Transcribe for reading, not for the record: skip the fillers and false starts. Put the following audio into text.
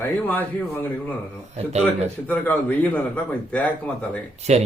தை மாசியும் பங்குனிக்குள்ள நடணும். சித்திரக்கால வெயில் நட்டா கொஞ்சம் தேக்கமாக தலையும்.